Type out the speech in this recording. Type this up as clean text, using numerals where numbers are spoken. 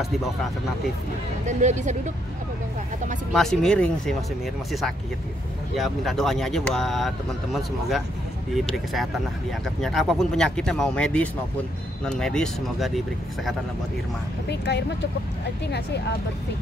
Dibawa ke alternatif gitu. Dan udah bisa duduk apa Bang Kak? Atau masih miring? Masih miring sih, masih miring, masih sakit gitu. Ya minta doanya aja buat teman-teman, semoga diberi kesehatan lah, diangkat penyakit apapun penyakitnya, mau medis maupun non medis, semoga diberi kesehatan lah buat Irma. Tapi Kak Irma cukup arti nggak sih berpikir?